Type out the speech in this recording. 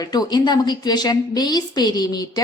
To എന്താ നമുക്ക് equation? Base perimeter.